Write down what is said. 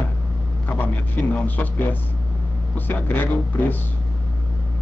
Acabamento final nas suas peças, você agrega o preço.